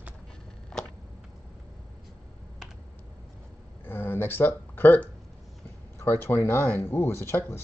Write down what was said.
Next up, Kurt. Card 29. Ooh, it's a checklist.